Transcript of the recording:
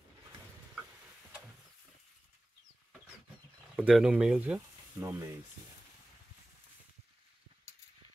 But there are no males here? No males here.